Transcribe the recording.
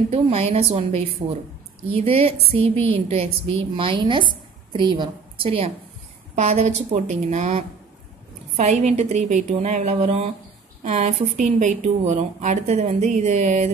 Into -1 by 4. இது CB into XB minus 3 வரும், சரியா? இப்போ அதை வச்சு போட்டிங்கன்னா 5 இன்ட்டு 3 பை 2னா எவ்வளோ வரும்? 15 பை 2 வரும். அடுத்தது வந்து இது.